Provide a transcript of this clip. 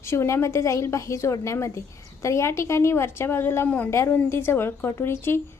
शिवण्यामध्ये जाईल, बाही जोडण्यामध्ये. तर या ठिकाणी वरच्या बाजूला मोंड्या रुंदीजवळ कटोरीची.